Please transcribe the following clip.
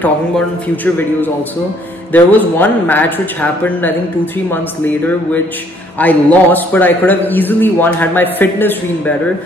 Talking about in future videos also. There was one match which happened I think 2-3 months later, which I lost, but I could have easily won had my fitness been better.